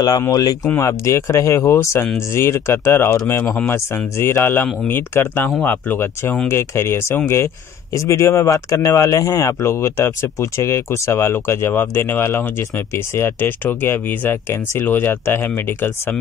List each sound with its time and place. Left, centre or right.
0.3 s speech: left
0.7 s speech: left